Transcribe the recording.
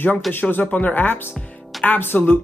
Junk that shows up on their apps? Absolutely.